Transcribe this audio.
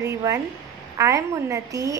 Everyone, I am Unnati